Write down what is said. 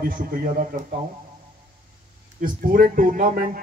भी शुक्रिया अदा करता हूं। इस पूरे टूर्नामेंट।